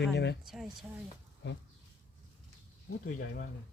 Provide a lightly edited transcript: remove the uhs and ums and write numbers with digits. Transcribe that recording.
ใช่ไหม ใช่ใช่ โอ้ตัวใหญ่มากเลย